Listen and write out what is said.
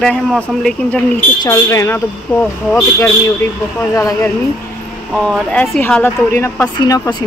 रहा है मौसम, लेकिन जब नीचे चल रहे हैं ना तो बहुत गर्मी हो रही, बहुत ज़्यादा गर्मी, और ऐसी हालत हो रही है ना, पसीना पसीना।